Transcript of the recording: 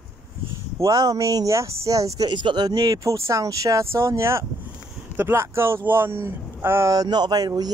Well, I mean, yes, yeah, he's got the new Poole Town shirt on, yeah. The black gold one, not available.